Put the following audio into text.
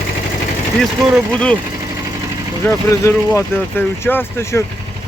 І скоро буду вже фрезерувати оцей участочок.